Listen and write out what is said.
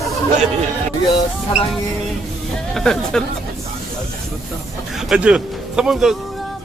야, 사랑해. 저 사모님도.